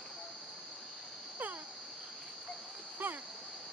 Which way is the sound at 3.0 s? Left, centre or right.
Right.